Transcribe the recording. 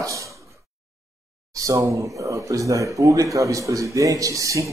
São o presidente da República, vice-presidente, 5